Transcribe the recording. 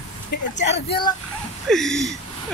Cari dia lah.